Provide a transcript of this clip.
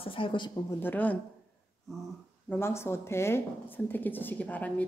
살고 싶은 분들은 로망스 호텔 선택해 주시기 바랍니다.